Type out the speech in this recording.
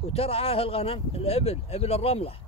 وترعاه الغنم، الإبل، إبل الرملة.